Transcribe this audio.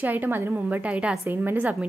തീർച്ചയായിട്ടും അതിന് മുമ്പായിട്ട് അസൈൻമെൻറ്റ് സബ്മിറ്റ്.